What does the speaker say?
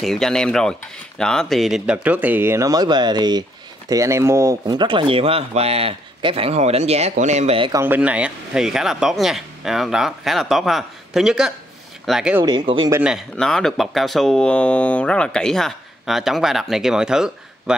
Thiệu cho anh em rồi. Đó thì đợt trước thì nó mới về thì anh em mua cũng rất là nhiều ha. Và cái phản hồi đánh giá của anh em về con pin này á, thì khá là tốt nha. Đó, khá là tốt ha. Thứ nhất á, là cái ưu điểm của viên pin này, nó được bọc cao su rất là kỹ ha, chống va đập này kia mọi thứ. Và